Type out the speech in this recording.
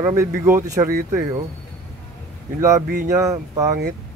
Parang may bigote siya rito eh, oh. Yung labi niya, pangit.